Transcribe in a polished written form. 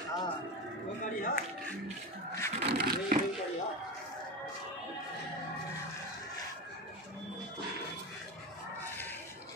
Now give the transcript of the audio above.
हाँ, वो गाड़ी है, नहीं, गाड़ी है।